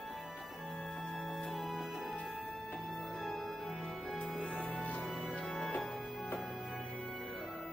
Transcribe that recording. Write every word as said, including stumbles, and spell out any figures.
(no speech)